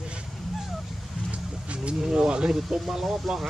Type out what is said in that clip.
អូអានេះទៅទុំមកឡប្លោះ។